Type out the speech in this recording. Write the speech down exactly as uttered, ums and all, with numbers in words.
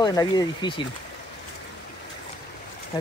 En la vida es difícil. La